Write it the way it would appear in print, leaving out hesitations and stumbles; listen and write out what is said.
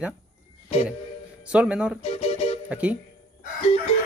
Miren, sol menor, aquí.